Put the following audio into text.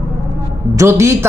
যদি।